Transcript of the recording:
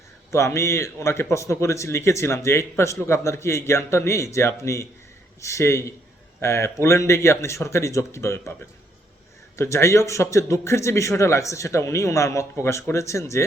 তো আমি ওনাকে প্রশ্ন করেছি, লিখেছিলাম যে 8 পাস লোক, আপনার কি এই জ্ঞানটা নেই যে আপনি সেই পোল্যান্ডে গিয়ে আপনি সরকারি জব কীভাবে পাবেন? তো যাই হোক, সবচেয়ে দুঃখের যে বিষয়টা লাগছে সেটা উনি ওনার মত প্রকাশ করেছেন যে।